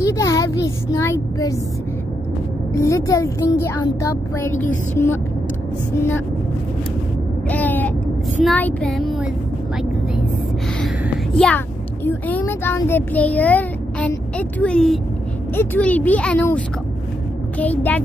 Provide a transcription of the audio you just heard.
See the heavy sniper's little thingy on top where you snipe him with like this. Yeah, you aim it on the player and it will be a no scope. Okay, that's.